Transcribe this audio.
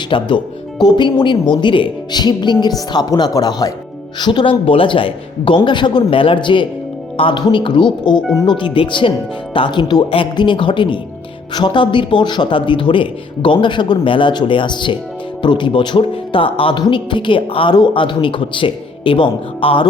খ্রিস্টাব্দ কপিলমুনির মন্দিরে শিবলিঙ্গের স্থাপনা করা হয়। সুতরাং বলা যায় গঙ্গাসাগর মেলার যে আধুনিক রূপ ও উন্নতি দেখছেন তা কিন্তু একদিনে ঘটেনি। শতাব্দীর পর শতাব্দী ধরে গঙ্গাসাগর মেলা চলে আসছে। প্রতি বছর তা আধুনিক থেকে আরও আধুনিক হচ্ছে এবং আরও।